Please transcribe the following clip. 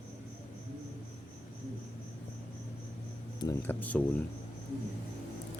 1กับ0